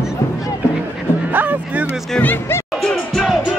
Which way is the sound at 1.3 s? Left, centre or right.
Right.